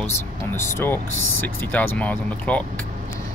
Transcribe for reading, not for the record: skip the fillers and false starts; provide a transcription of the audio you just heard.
On the stalk, 60,000 miles on the clock.